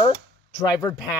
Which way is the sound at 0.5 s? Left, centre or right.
Centre.